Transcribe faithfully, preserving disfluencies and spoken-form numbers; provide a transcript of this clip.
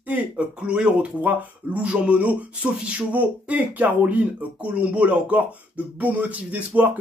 Et Chloé. On retrouvera Lou Jeanmonnot, Sophie Chauveau et Caroline Colombo. Là encore, de beaux motifs d'espoir.